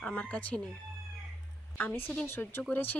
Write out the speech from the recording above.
আমার কাছে নেই। আমি সেদিন সহ্য করেছিলাম।